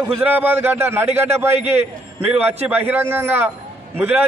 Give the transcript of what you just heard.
హుజురాబాద్ గడ్డ నడిగడ్డపైకి మీరు వచ్చి బహిరంగంగా ముదిరాజ్.